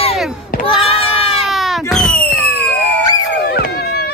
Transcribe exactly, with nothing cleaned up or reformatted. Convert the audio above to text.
One.